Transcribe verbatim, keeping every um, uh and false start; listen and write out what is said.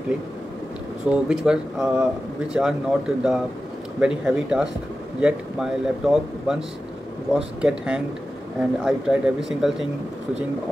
So which were uh, which are not the very heavy task. Yet my laptop once was get hanged, and I tried every single thing, switching.